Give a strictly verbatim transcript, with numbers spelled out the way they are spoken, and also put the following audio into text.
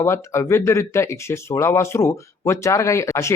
गावात अवैधरित्या एकशे सोळा वासरू व चार गायी असे.